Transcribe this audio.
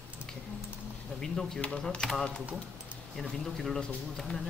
이렇게. 그다음 윈도우 키 눌러서 좌 누르고 얘는 윈도우 키 눌러서 우도 하면은.